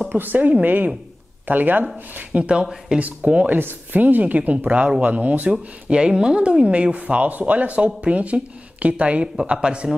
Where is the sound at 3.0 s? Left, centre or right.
Right.